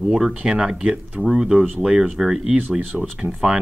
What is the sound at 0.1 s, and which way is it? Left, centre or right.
Speech, centre.